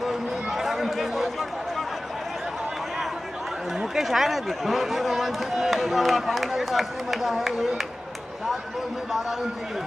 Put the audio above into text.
मुकेश आहे ना तिथे. बहुत ही रोमांचक मैच होता हुआ, फाइनल का असली मजा है ये। 7 बॉल में 12 रन चाहिए।